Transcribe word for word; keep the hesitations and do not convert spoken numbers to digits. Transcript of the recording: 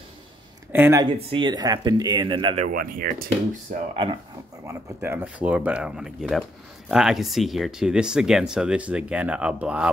And I can see it happened in another one here too. So I don't, I want to put that on the floor, but I don't want to get up. Uh, I can see here too. This is again, so this is again a, a blob.